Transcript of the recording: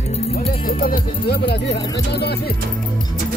No le hace, no, así, no, así.